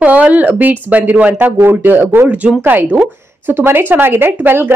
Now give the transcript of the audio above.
Pearl beads ಬಂದಿರುವಂತ gold jhumka ಇದು. So ತುಂಬಾನೇ ಚೆನ್ನಾಗಿದೆ. 12.